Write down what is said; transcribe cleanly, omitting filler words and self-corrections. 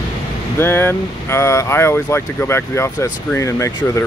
Then I always like to go back to the offset screen and make sure that it